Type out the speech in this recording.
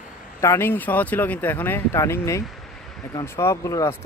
Turning সহ ছিল, কিন্তু এখন টার্নিং নেই, এখন সবগুলো রাস্তা।